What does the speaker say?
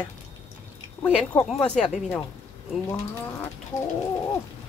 บ่เห็นครกมันบ่แซ่บเด้พี่น้อง ว้าโธ่